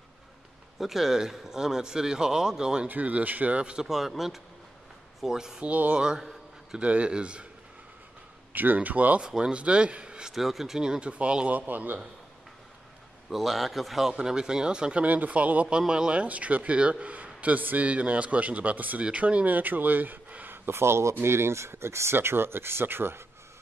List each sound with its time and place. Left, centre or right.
0.7 s speech: centre
2.9 s a man's voice: right
3.8 s speech: centre
5.6 s a man's voice: right
5.9 s a man's voice: centre
8.5 s speech: right
9.2 s a man's voice: centre
10.3 s speech: centre
10.8 s a man's voice: centre
11.5 s speech: right
13.3 s speech: centre
14.1 s a man's voice: centre; by 20.5 s right
20.5 s speech: right